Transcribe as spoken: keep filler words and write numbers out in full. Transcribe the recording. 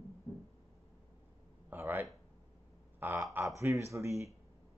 All right. I, I previously